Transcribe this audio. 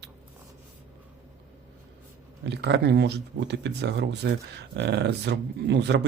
Лікарні можуть бути під загрозою. Ну, зробити.